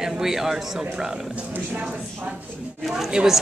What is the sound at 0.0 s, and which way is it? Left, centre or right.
Speech, centre.